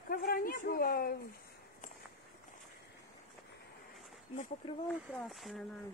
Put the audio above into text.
Ковра не было, но покрывало красное.